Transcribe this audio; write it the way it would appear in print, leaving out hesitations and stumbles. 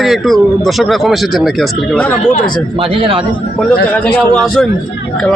একটু দর্শকরা কম এসেছেন নাকি আজকের খেলা? না, বহুত হয়েছে। 50 দেখা জায়গা ও আসেন। খেলা।